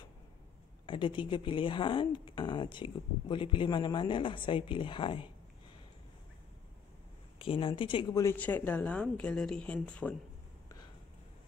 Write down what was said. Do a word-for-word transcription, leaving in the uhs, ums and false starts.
Ada tiga pilihan, uh, cikgu boleh pilih mana-mana lah. Saya pilih high. Okey, nanti cikgu boleh check dalam galeri handphone.